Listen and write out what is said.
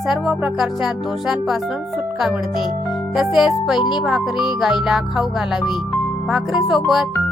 सर्व प्रकारच्या दोषांपासून सुटका मिळते. तसेच पहिली भाकरी गाईला खाऊ घालावी. भाकरीसोबत.